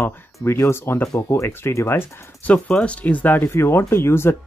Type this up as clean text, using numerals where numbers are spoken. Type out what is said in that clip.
videos on the Poco X3 device. So first is that if you want to use the